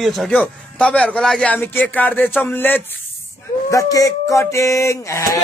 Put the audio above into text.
यो छ क्या, तपाईँहरूको लागि हामी cake काट्दैछौँ। Let's the cake cutting.